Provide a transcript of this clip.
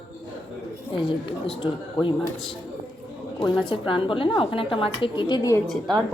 এই যে দুষ্টুর কই মাছ, কই মাছের প্রাণ বলে না, ওখানে একটা মাছকে কেটে দিয়েছে, তারপর।